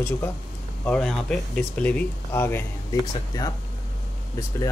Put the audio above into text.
चुका और यहाँ पे डिस्प्ले भी आ गए हैं, देख सकते हैं आप डिस्प्ले।